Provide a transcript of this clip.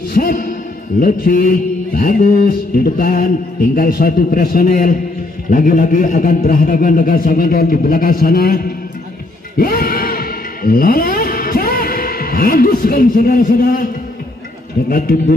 Set Lutfi bagus di depan, tinggal satu personel. Lagi-lagi akan berhadapan dengan Samandol di belakang sana. Ya, Lola, bagus sekali saudara-saudara dengan tubuh.